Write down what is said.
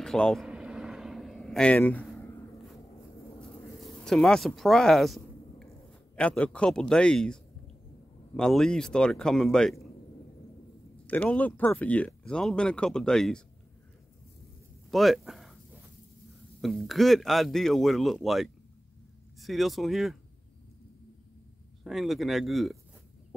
Cloth. And to my surprise, after a couple days, my leaves started coming back. They don't look perfect yet. It's only been a couple days, but a good idea what it looked like. See this one here? I ain't looking that good.